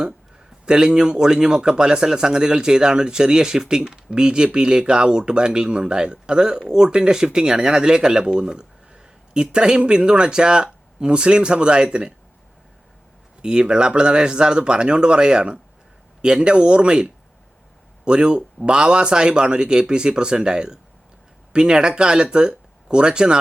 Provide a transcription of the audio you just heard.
തെളിഞ്ഞും ഒളിഞ്ഞുമൊക്കെ പല സ്ഥല സംഗതികൾ ചെയ്താണ് ഒരു ചെറിയ ഷിഫ്റ്റിംഗ് BJPയിലേക്ക് ആ വോട്ട് ബാങ്കിൽ നിന്നുണ്ടായത്. അത് വോട്ടിന്റെ ഷിഫ്റ്റിംഗാണ്, ഞാൻ അതിലേക്കല്ല പോകുന്നത്. ഇത്രയും പിന്തുണച്ച മുസ്ലിം സമുദായത്തിന് ഈ വെള്ളാപ്പള്ളി നടേശൻ സാർ ഇത് പറഞ്ഞുകൊണ്ട് പറയുകയാണ്, എന്റെ ഓർമ്മയിൽ ഒരു ബാബാ സാഹിബാണ് ഒരു KPC പ്രസിഡന്റായത്. പിന്നെ ഇടക്കാലത്ത് കുറച്ച് നാൾ.